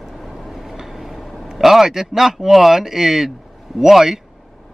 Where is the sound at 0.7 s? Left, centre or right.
Centre.